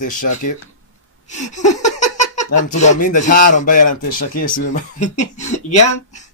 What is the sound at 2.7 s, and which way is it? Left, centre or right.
Speech, centre.